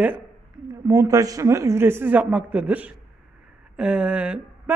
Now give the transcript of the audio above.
Montajını ücretsiz yapmaktadır. Ben